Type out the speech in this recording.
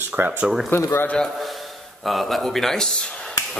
Crap. So we're gonna clean the garage out. That will be nice.